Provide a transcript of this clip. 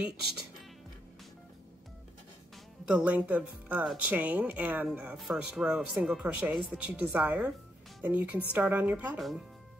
Reached the length of chain and first row of single crochets that you desire, then you can start on your pattern.